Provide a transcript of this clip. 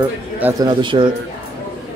That's another shirt.